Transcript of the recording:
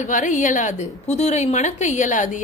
வர இயலாது. புதூரை மணக்க இயலாது.